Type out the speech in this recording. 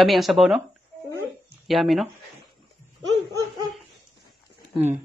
Yummy ang sabaw, no? Yummy, no?